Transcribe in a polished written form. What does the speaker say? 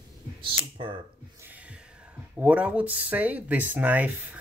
Superb. What I would say, this knife